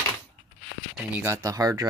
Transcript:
Then you got the hard drive.